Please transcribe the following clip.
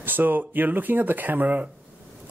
So you're looking at the camera.